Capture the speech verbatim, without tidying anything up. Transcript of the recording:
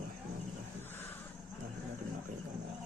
Rahmanirrahim.